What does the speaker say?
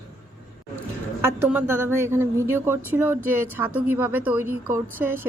আর তোমার দাদাভাই এখানে ভিডিও করছিল যে ছাতু কিভাবে তৈরি করছে।